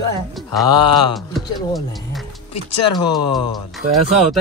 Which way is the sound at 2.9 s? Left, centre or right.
Centre.